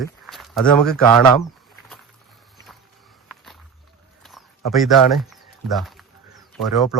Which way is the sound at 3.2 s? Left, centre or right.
Centre.